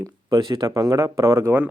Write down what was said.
ಪರಿಶಿಷ್ಟ ಪಂಗಡ, ಪ್ರವರ್ಗ 1.